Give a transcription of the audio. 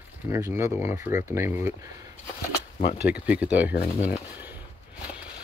And there's another one, I forgot the name of it. Might take a peek at that here in a minute.